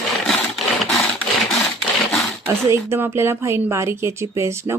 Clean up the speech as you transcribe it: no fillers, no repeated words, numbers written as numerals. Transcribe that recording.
असं एकदम आपल्याला फाईन बारीक याची पेस्ट ना.